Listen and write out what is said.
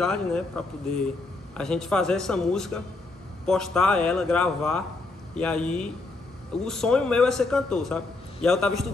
Né, para poder a gente fazer essa música, postar ela, gravar. E aí o sonho meu é ser cantor, sabe? E aí eu tava estudando.